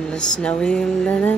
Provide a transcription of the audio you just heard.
The snowy linen.